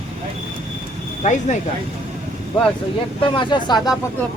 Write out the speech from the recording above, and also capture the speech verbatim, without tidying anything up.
काहीच नाही का? बस, एकदम अशा साधा पद्ध.